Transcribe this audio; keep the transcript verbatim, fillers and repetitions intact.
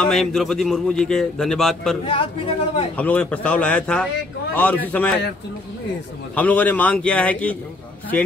महामहिम द्रौपदी मुर्मू जी के धन्यवाद पर हम लोगों ने प्रस्ताव लाया था और उसी समय हम लोगों ने मांग किया है कि।